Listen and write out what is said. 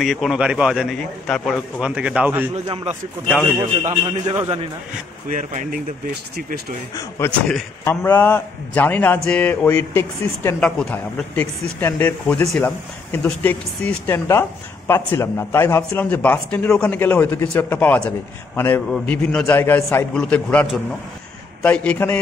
গিয়ে কোনো গাড়ি পাওয়া যায় নাকি, তারপরে ওখান থেকে ডাউহিল। আসলে যে আমরা আজকে কোথায় যাবো সেটা আমরা নিজেরাও জানি না। We are finding the best cheapest way. হচ্ছে আমরা জানি না যে ওই ট্যাক্সি স্ট্যান্ডটা কোথায়। আমরা ট্যাক্সি স্ট্যান্ডের খোঁজেছিলাম, কিন্তু ট্যাক্সি স্ট্যান্ডটা পাচ্ছিলাম না। তাই ভাবছিলাম যে বাস স্ট্যান্ডের ওখানে গেলে হয়তো কিছু একটা পাওয়া যাবে, মানে বিভিন্ন জায়গায় সাইটগুলোতে ঘোরার জন্য। তাই এখানে।